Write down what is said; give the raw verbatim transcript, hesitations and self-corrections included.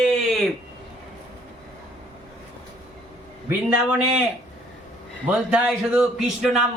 বৃন্দাবনে বলতে হয় শুধু কৃষ্ণ নাম।